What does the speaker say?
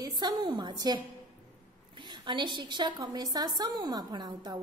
સમૂહમાં છે અને શિક્ષક હંમેશા સમૂહમાં ભણાવતા.